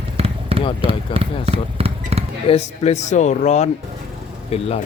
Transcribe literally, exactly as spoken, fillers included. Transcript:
ยอดดอยกาแฟสด เอสเปรสโซ่ร้อน เป็นร้าน